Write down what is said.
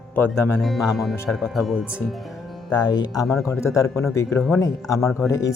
পদ্মা মানে মা মনসার কথা বলছি। তাই আমার ঘরে তো তার কোনো বিগ্রহ নেই, আমার ঘরে এই।